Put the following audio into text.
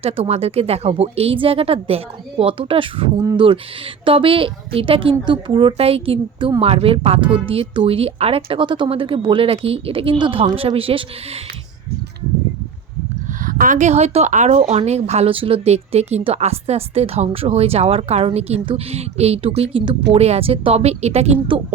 তোমাদেরকে দেখাবো। এই জায়গাটা দেখো কতটা সুন্দর। তবে এটা কিন্তু পুরোটাই কিন্তু মার্বেল পাথর দিয়ে তৈরি। আর একটা কথা তোমাদেরকে বলে রাখি, এটা কিন্তু ধ্বংসাবশেষ। আগে হয়তো আরও অনেক ভালো ছিল দেখতে, কিন্তু আস্তে আস্তে ধ্বংস হয়ে যাওয়ার কারণে কিন্তু এইটুকুই কিন্তু পড়ে আছে। তবে এটা কিন্তু।